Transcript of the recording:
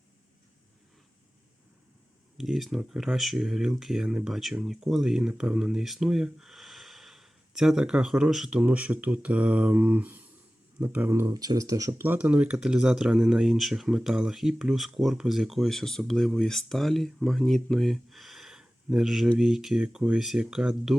Дійсно, кращої горілки я не бачив ніколи, її, напевно, не існує. Ця така хороша, тому що тут, напевно, через те, що платиновий каталізатор, а не на інших металах, і плюс корпус якоїсь особливої сталі магнітної, нержавійки якоїсь, яка